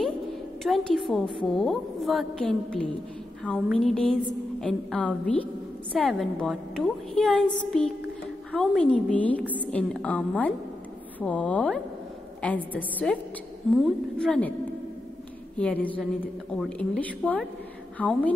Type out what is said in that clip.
24 for work and play. How many days in a week? 7 bought to hear and speak. How many weeks in a month? 4. As the swift moon runneth. Here is one old English word. How many